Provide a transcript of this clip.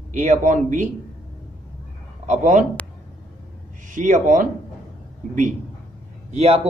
A upon B upon C upon B। ये आपको।